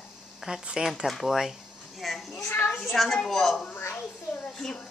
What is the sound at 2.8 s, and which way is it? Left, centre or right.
Speech, centre.